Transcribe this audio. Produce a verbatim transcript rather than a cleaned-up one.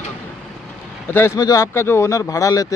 अच्छा, इसमें जो आपका जो ओनर भाड़ा लेते।